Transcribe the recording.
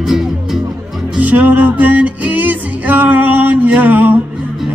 Should have been easier on you.